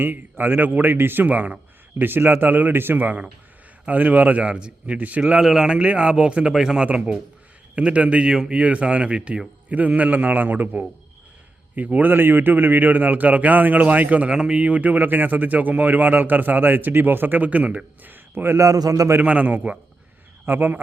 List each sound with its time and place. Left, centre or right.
0.0 s speech: right
2.0 s speech: right
5.2 s a man's voice: centre; by 12.1 s right
12.1 s speech: right
14.3 s speech: centre
14.6 s speech: right
18.5 s a man's voice: right
19.2 s speech: right